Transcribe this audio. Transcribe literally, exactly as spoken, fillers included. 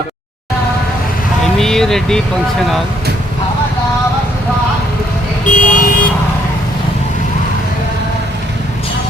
M E Reddy function hall.